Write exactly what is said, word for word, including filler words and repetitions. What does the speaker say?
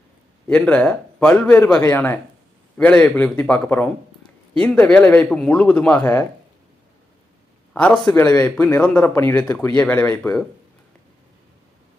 என்ற பல்வேறு வகையான வேலைவாய்ப்புகளை பற்றி பார்க்க போகிறோம். இந்த வேலைவாய்ப்பு முழுவதுமாக அரசு வேலைவாய்ப்பு, நிரந்தர பணியிடத்திற்குரிய வேலைவாய்ப்பு.